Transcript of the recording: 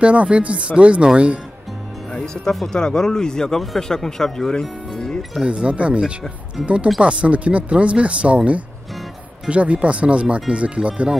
Pé na frente dos dois não, hein? Aí só tá faltando agora o Luizinho, agora vou fechar com chave de ouro, hein? Eita. Exatamente. Então estão passando aqui na transversal, né? Eu já vi passando as máquinas aqui lateral.